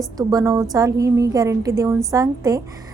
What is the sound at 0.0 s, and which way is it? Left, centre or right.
A woman's voice, centre.